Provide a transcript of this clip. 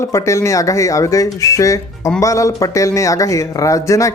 પટેલની આગાહી આવી ગઈ છે. અંબાલાલ પટેલની આગાહી રાજ્યના.